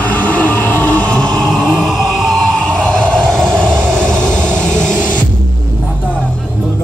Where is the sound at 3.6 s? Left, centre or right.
Centre.